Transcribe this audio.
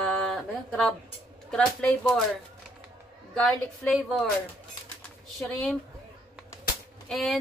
Crab flavor, garlic flavor, shrimp, and